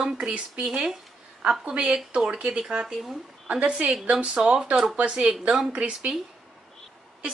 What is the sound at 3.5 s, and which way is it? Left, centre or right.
Speech, right.